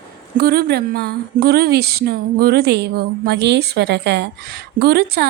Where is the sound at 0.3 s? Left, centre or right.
Right.